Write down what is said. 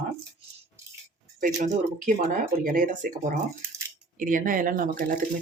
இப்போ இதில் வந்து ஒரு முக்கியமான ஒரு இலையை தான் சேர்க்க போகிறோம். இது என்ன இலைன்னு நமக்கு எல்லாத்துக்குமே.